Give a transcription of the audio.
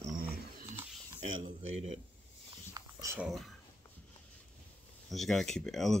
Elevated. So I just gotta keep it elevated.